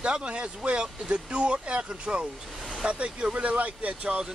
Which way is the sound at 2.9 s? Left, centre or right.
Right.